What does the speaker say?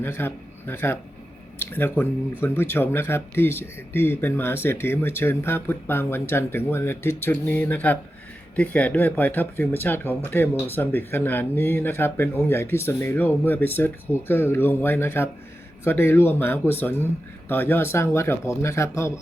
นะครับ แล้วคุณผู้ชมนะครับที่เป็นมหาเศรษฐีมาเชิญพระพุทธปางวันจันทร์ถึงวันอาทิตย์ชุดนี้นะครับ ที่แกะด้วยพลอยทับทิมชาติของประเทศโมซัมบิกขนาดนี้นะครับ เป็นองค์ใหญ่ที่สุดในโลกเมื่อไป search Google ลงไว้นะครับ ก็ได้ร่วมมหากุศลต่อยอดสร้างวัดกับผมนะครับเพราะ